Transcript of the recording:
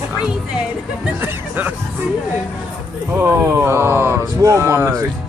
Freezing. Oh, it's warm one, this is.